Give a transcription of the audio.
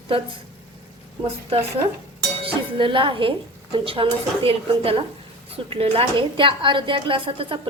मस्त असं शिजलेलं आहे आणि छान असं तेल पण त्याला सुटलेलं आहे. त्या अर्ध्या ग्लासातच आपण.